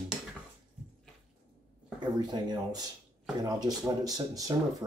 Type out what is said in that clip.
Everything else. And I'll just let it sit and simmer for